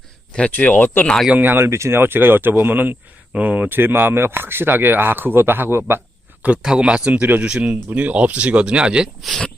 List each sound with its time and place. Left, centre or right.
0.3 s speech: centre
1.3 s speech: right
6.6 s speech: centre
9.2 s speech: centre